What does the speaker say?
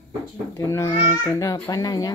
Tus no tus nrog pab nag nyob.